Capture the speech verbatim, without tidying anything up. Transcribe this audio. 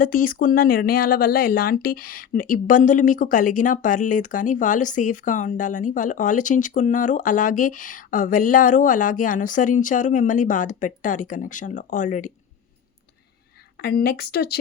తీసుకున్న నిర్ణయాల వల్ల ఎలాంటి ఇబ్బందులు మీకు కలిగినా పర్లేదు, కానీ వాళ్ళు సేఫ్గా ఉండాలని వాళ్ళు ఆలోచించుకున్నారు. అలాగే వెళ్ళారు, అలాగే అనుసరించారు, మిమ్మల్ని బాధ పెట్టారు ఈ కనెక్షన్లో already. And next వచ్చి.